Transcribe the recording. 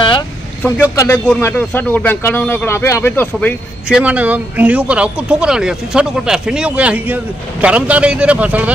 समझो कल्ले गौरमैंट साढ़े कोल बैंक आह्ले उ'नें आखना भई हां भई दस्सो भई 6 म्हीने न्यू कराओ, कुत्थों कराने असीं? साढ़े कोल पैसे नहीं होगे, असीं धर्मदार रेही दे फसल।